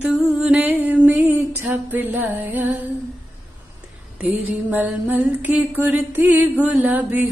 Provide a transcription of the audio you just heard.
तूने मीठा पिलाया, तेरी मलमल की कुर्ती गुलाबी।